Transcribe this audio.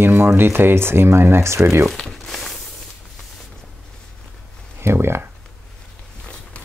In more details in my next review. Here we are.